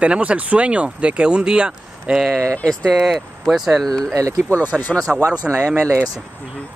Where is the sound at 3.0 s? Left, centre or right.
Centre.